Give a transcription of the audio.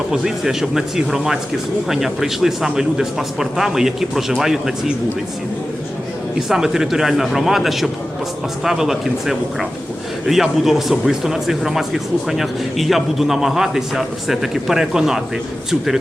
Позиція, щоб на ці громадські слухання прийшли саме люди з паспортами, які проживають на цій вулиці. І саме територіальна громада, щоб поставила кінцеву крапку. Я буду особисто на цих громадських слуханнях, і я буду намагатися все-таки переконати цю територію.